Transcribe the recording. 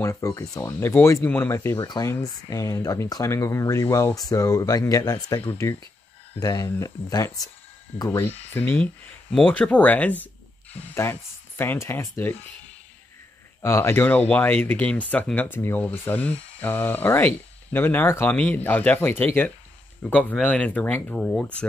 Want to focus on. They've always been one of my favorite clans, and I've been climbing with them really well, so if I can get that Spectral Duke, then that's great for me. More triple rares, that's fantastic. I don't know why the game's sucking up to me all of a sudden. Alright, another Narukami, I'll definitely take it. We've got Vermilion as the ranked reward, so